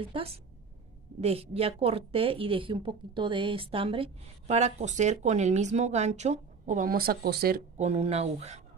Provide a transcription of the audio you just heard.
Ya corté y dejé un poquito de estambre para coser con el mismo gancho o vamos a coser con una aguja.